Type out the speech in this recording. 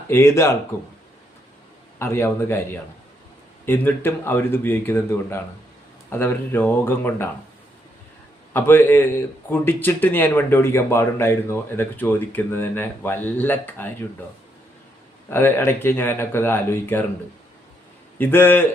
ഏതാൾക്കും അറിയാവുന്ന കാര്യമാണ്. എന്നിട്ടും അവരിത് ഉപയോഗിക്കുന്നത് എന്തുകൊണ്ടാണ്? അതവരുടെ രോഗം കൊണ്ടാണ്. അപ്പോൾ കുടിച്ചിട്ട് ഞാൻ വണ്ടി ഓടിക്കാൻ പാടുണ്ടായിരുന്നോ എന്നൊക്കെ ചോദിക്കുന്നതിന് വല്ല കാര്യമുണ്ടോ? അത് ഇടയ്ക്ക് ഞാനൊക്കെ അത് ആലോചിക്കാറുണ്ട്. ഇത്.